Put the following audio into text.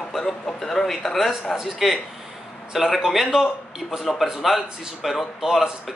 Poder obtener una guitarra de esa. Así es que se las recomiendo y pues en lo personal sí superó todas las expectativas.